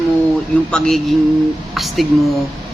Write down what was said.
Mo yung pagiging astig mo.